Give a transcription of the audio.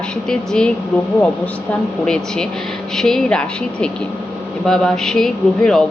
রাশিতে যে গ্রহ অবস্থান করেছে সেই রাশি থেকে বা সেই গ্রহের।